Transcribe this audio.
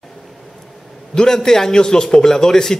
Durante años, los pobladores y